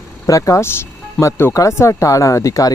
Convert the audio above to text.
ಪ್ರಕಾಶ್ ಮತ್ತು ಕಳಸ ಠಾಣಾ ಅಧಿಕಾರಿ.